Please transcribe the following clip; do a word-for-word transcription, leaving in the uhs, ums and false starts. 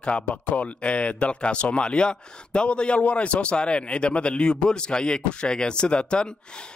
Bakool ee dalka Soomaaliya. Daawadayaal, war ay soo saareen ciidamada Liyu Booliska ayay ku sheegeen sida tan.